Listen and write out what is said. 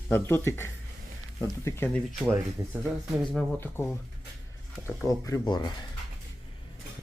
На дотик я не відчуваю різниці. Зараз ми візьмемо такого прибора.